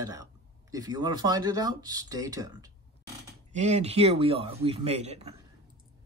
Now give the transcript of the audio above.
Out. If you want to find it out, stay tuned. And here we are. We've made it.